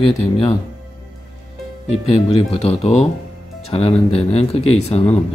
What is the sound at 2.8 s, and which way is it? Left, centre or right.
Speech, centre.